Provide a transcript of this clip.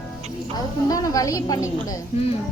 அதுக்குண்டான வழியை பண்ணி கொடு.